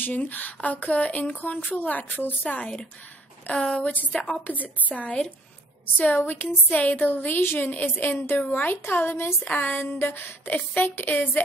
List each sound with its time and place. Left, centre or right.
0.0 s speech: left
6.2 s a woman's voice: left
8.8 s a woman's voice: left
9.4 s a woman's voice: left